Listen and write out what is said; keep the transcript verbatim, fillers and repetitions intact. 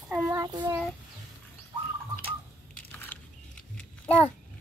Semuanya. Loh.